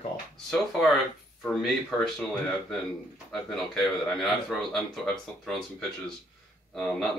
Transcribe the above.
Call. So far, for me personally, I've been okay with it. I mean, I've thrown some pitches, not in